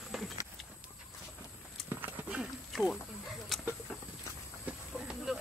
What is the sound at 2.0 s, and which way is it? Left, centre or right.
Horse, right.